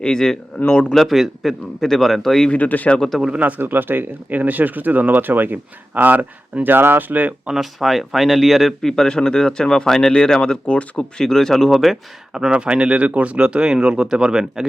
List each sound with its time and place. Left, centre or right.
0.0 s speech: centre
0.9 s a man's voice: centre
2.5 s speech: left
3.2 s speech: centre
3.6 s speech: right
7.5 s speech: centre
12.3 s speech: centre